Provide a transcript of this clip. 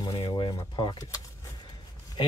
Money away in my pocket.